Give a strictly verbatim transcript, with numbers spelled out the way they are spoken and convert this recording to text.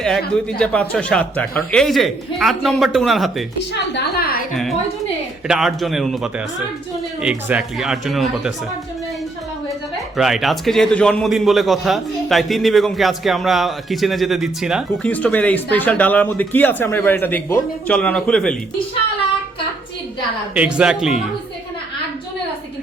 এক দুই তিন চার পাঁচ ছয় সাতটা, কারণ এই যে আট নম্বরটা ওনার হাতে। বিশাল ডালা, এটা হ্যাঁ। কয়জনের? এটা আট জনের অনুপাতে আছে। আট জনের। এক্স্যাক্টলি, আট জনের অনুপাতে আছে। সবার জন্য ইনশাআল্লাহ হয়ে যাবে। রাইট, আজকে যেহেতু জন্মদিন বলে কথা, তাই তিন্নি বেগমকে আজকে আমরা কিচেনে যেতে দিচ্ছি না। কুকিং স্টোভের এই স্পেশাল ডালার মধ্যে কি আছে আমরা এবার এটা দেখবো। চলেন আমরা খুলে ফেলি। বিশাল এক কাচ্চির ডালা। Exactly. বলা হয়েছে এখানে আট জনের আছে।